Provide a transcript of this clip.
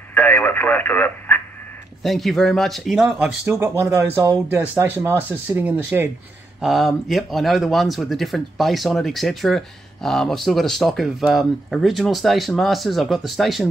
Day, what's left of it. Thank you very much. You know, I've still got one of those old Stationmasters sitting in the shed. Yep, I know the ones with the different base on it, etc. I've still got a stock of original Station Masters. I've got the Station